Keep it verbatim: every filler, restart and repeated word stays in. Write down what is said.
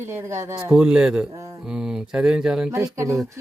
లేదు కదా. స్కూల్ లేదు. ఉమ్, చదివించాలంటే స్కూల్. నుంచి.